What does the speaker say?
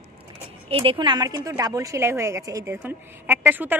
এই দেখুন আমার কিন্তু ডাবল সেলাই হয়ে গেছে। এই দেখুন একটা সুতার।